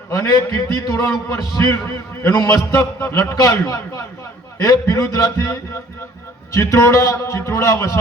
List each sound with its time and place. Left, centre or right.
0.1 s a man's voice: left
2.3 s a man's voice: left
2.7 s a man's voice: left